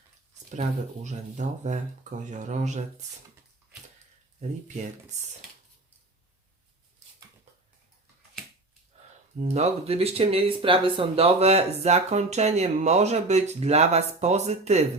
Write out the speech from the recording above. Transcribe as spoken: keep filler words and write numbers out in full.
Sprawy urzędowe, koziorożec, lipiec. No, gdybyście mieli sprawy sądowe, zakończenie może być dla Was pozytywne.